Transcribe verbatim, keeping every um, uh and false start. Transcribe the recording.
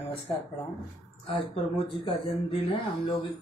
नमस्कार, प्रणाम। आज प्रमोद जी का जन्मदिन है। हम लोग।